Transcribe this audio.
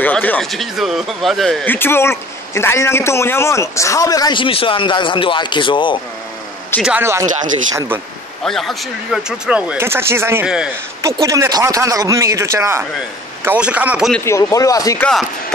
그죠? 맞아요. 제주도 맞아요. 유튜브에 난리 난 게 또 뭐냐면 사업에 관심 있어 한다는 사람들이 와 계속. 진짜 안에 앉아 계시 한 분. 아니 확실히 이거 좋더라고요. 괜찮지 이사님? 예. 뚜꾸 좀 내가 더 나타난다고 분명히 해줬잖아. 예. 그러니까 옷을 까만 본데 몰려왔으니까.